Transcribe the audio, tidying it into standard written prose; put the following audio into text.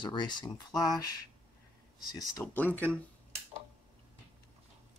Erasing flash. See, it's still blinking.